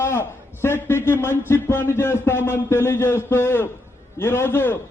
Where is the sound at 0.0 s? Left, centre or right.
Left.